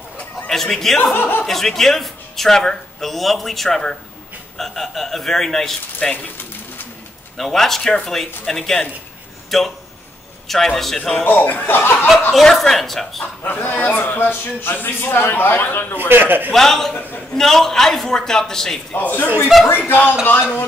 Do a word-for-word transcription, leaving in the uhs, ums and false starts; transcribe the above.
As we give, as we give Trevor, the lovely Trevor, a, a, a very nice thank you. Now watch carefully, and again, don't try this at home or a friend's house. Can I ask a question? Should we I think he's wearing stand back? boys' underwear. Well, no, I've worked out the safety. Should we pre-dial nine one?